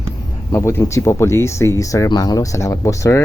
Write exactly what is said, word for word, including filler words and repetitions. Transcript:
Mabuting Chief of Police, si Sir Manglo. Salamat po, sir.